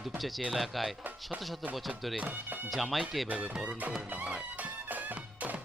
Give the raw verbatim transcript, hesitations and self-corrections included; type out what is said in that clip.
দুপচাঁচিয়া এলাকায় শত শত বছর ধরে জামাইকে এভাবে বরণ করে নেওয়া হয়।